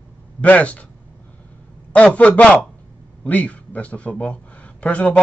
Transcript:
Best of football. Leaf, best of football. Personal ball.